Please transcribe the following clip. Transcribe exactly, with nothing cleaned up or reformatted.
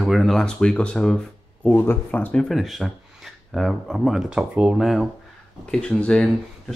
We're in the last week or so of all of the flats being finished. So uh, I'm right at the top floor now. Kitchen's in, just